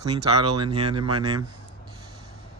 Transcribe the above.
Clean title in hand in my name.